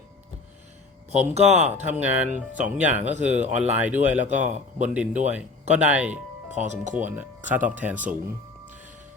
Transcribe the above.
ผมก็ทำงาน2อย่างก็คือออนไลน์ด้วยแล้วก็บนดินด้วย ก็ได้พอสมควรนะค่าตอบแทนสูง